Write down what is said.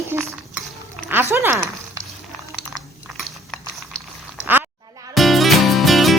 আসো না।